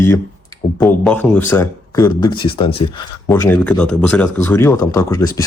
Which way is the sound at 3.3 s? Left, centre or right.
Centre.